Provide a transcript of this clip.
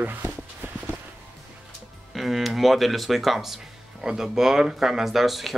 Modelis vaikams. O dabar, ką mes dar su